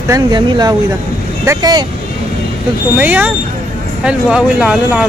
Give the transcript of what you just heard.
فستان جميل قوي ده. ده كام؟ 300. حلو قوي اللي عليه.